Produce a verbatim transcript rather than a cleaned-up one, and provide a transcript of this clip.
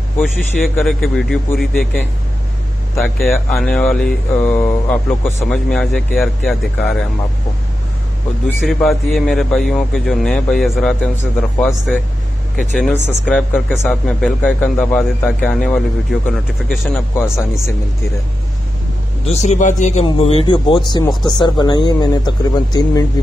कोशिश ये करें कि वीडियो पूरी देखें ताकि आने वाली आप लोग को समझ में आ जाए कि यार क्या दिखा रहे हैं हम आपको। और दूसरी बात ये मेरे भाइयों के जो नए भाई हजरात हैं उनसे दरख्वास्त है कि चैनल सब्सक्राइब करके साथ में बेल का आइकन दबा दें ताकि आने वाली वीडियो का नोटिफिकेशन आपको आसानी से मिलती रहे। दूसरी बात यह कि वीडियो बहुत सी मुख्तसर बनाई है मैंने, तकरीबन तीन मिनट भी।